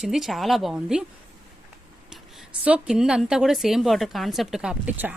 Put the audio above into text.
చాలా బాగుంది. సో కింద అంతా కూడా same border concept కాబట్టి.